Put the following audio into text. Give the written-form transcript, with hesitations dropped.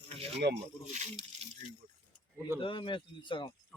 ఇంకమ్మ. మేస్తుంది సగం.